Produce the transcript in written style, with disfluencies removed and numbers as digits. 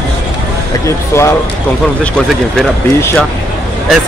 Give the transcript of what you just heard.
Aqui, pessoal, conforme vocês conseguem ver a bicha, essa